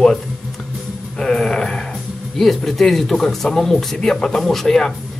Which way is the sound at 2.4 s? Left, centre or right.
Centre.